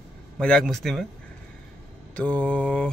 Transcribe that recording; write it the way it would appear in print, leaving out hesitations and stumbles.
मजाक मस्ती में। तो।